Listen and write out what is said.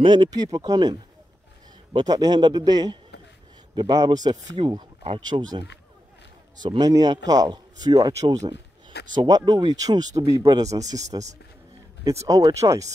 Many people come in, but at the end of the day, the Bible says few are chosen. So many are called, few are chosen. So what do we choose to be, brothers and sisters? It's our choice.